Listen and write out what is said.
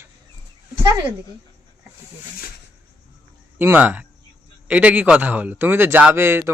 Sir এখান থেকে। ইমা, এটা কি কথা হলো? তুমি তো যাবে।